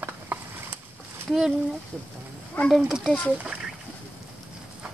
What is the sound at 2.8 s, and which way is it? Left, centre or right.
Speech, centre.